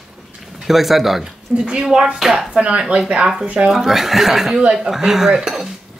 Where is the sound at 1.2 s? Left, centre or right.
Right.